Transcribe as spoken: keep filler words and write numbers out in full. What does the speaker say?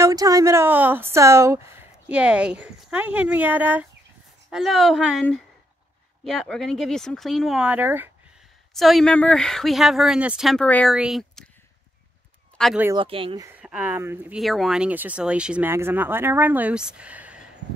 No time at all. So, yay. Hi, Henrietta. Hello, hun. Yeah, we're gonna give you some clean water. So you remember we have her in this temporary, ugly looking, um, if you hear whining, it's just Silly. She's mad because I'm not letting her run loose.